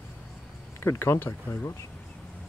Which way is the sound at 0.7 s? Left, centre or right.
Left.